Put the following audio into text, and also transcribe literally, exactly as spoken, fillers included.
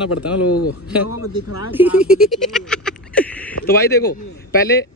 पड़ता है ना लोगों को। लोगों को दिख रहा है। तो भाई देखो पहले।